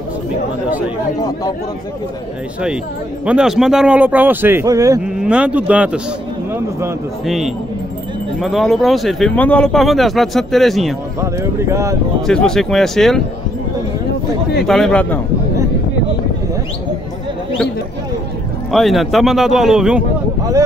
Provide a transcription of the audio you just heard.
Amigo Vandelson aí, viu? É isso aí. Vandelson, mandaram um alô pra você. Foi mesmo? Nando Dantas. Nando Dantas. Sim. Ele mandou um alô pra você. Ele mandou um alô pra Vandelson, lá de Santa Terezinha. Valeu, obrigado. Não sei se você conhece ele. Não tá lembrado, não. Aí, Nando, tá mandado um alô, viu? Valeu.